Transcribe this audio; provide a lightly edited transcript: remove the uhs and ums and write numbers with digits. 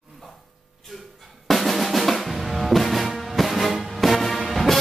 (no speech)